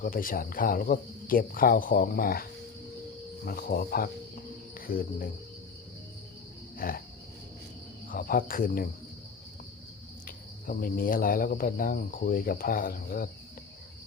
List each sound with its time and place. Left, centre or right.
0.0 s cricket: left
6.7 s wild animals: left
8.1 s cricket: left
10.2 s cricket: left